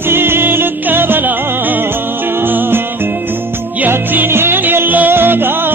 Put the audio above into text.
ልቀበላ ያቺን የሎጋ።